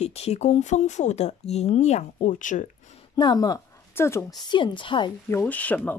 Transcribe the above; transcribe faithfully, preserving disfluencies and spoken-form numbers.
提供丰富的营养物质。那么，这种苋菜有什么？